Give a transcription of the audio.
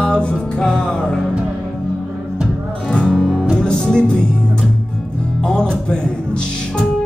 House of Cards. Moonlight sleeping on a bench.